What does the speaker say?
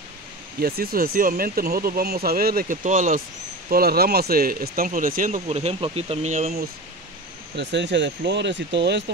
Y así sucesivamente nosotros vamos a ver de que todas las ramas se están floreciendo. Por ejemplo, aquí también ya vemos presencia de flores y todo esto.